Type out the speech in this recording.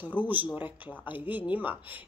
Ružno rekla, a i vi njima.